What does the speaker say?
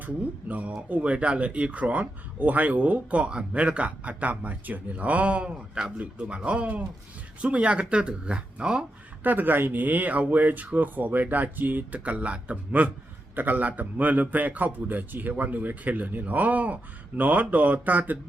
ထူ အိၣ်ဝဲဒၣ်လၢ Akron, Ohio ကီၢ်အမဲရကၤအတၢ်မၤစၢၤန့ၣ်လီၤ. တၢ်ဘျုးဒိၣ်မးလီၤ. ဆူမဲာ်ညါကတၢၢ်တဂၤ, တၢ်တဂၤအံၤန့ၣ် အဝဲဆှၢဃီၤဝဲဒၣ်စ့ 110,000, 110,000 လၢဖဲအခီၣ်ပူၤဒီး စ့ဟဲဝဲနုာ်ဝဲခဲလၢာ်န့ၣ်လီၤ. ဒီးတၢ်တဒ